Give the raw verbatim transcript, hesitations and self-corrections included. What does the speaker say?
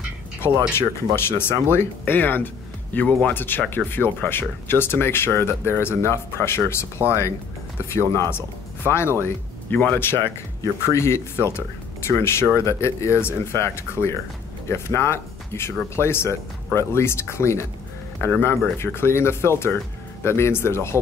Pull out your combustion assembly, and you will want to check your fuel pressure just to make sure that there is enough pressure supplying the fuel nozzle. Finally, you want to check your preheat filter to ensure that it is in fact clear. If not, you should replace it or at least clean it. And remember, if you're cleaning the filter, that means there's a whole